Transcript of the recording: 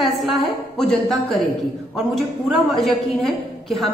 फैसला है वो जनता करेगी और मुझे पूरा यकीन है कि हम।